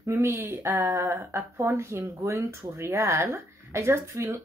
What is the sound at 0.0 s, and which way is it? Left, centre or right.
Speech, right.